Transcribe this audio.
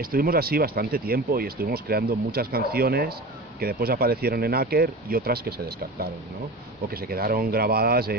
Estuvimos así bastante tiempo y estuvimos creando muchas canciones que después aparecieron en Aker y otras que se descartaron, ¿no? O que se quedaron grabadas.